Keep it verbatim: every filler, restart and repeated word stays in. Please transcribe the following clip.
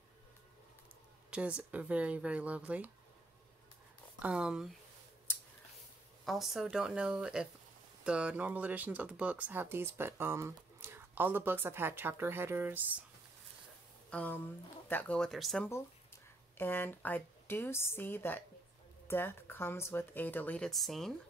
which is very, very lovely. Um, also don't know if the normal editions of the books have these, but um, all the books have had chapter headers um, that go with their symbol. And I do see that Death comes with a deleted scene.